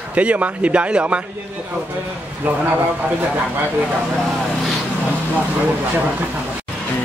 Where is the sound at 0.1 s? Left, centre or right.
Centre.